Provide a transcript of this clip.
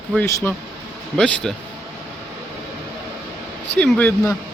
Вийшло. Бачите? Всім видно.